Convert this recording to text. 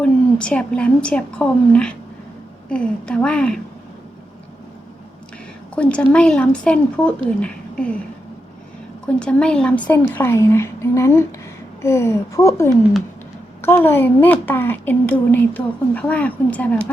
คุณเฉียบแหลมเฉียบคมนะ แต่ว่า คุณจะไม่ล้ำเส้นผู้อื่นนะ คุณจะไม่ล้ำเส้นใครนะ ดังนั้น ผู้อื่น ก็เลยเมตตาเอ็นดูในตัวคุณเพราะว่าคุณจะแบบว่า